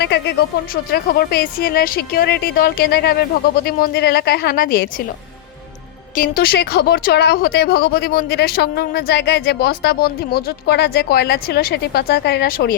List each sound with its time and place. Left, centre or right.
0.0 s speech: left
6.1 s speech: left